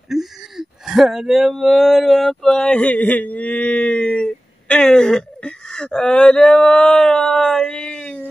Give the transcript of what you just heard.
अरे मोर बापाई, अरे मोर आई।